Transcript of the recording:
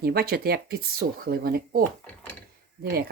І бачите, як підсохли вони. О, диви, яка.